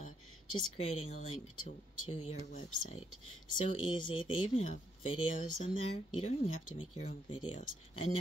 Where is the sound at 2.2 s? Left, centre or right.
Left.